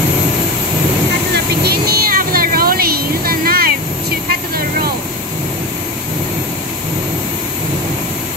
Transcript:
At the beginning of the rolling, use a knife to cut the roll.